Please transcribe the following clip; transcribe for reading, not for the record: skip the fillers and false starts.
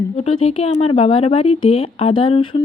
ছোটো থেকে আমার বাবার বাড়িতে আদা রসুন।